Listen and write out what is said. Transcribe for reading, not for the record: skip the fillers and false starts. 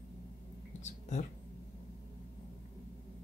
Aceptar.